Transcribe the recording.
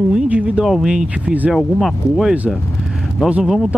um individualmente fizer alguma coisa, nós não vamos estar